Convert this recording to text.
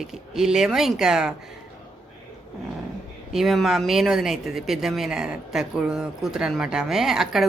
వీళ్ళేమో ఇంకా ఈమె మా మేనోదిన అవుతుంది, పెద్ద మేనత్త కూతురు అనమాట ఆమె. అక్కడ.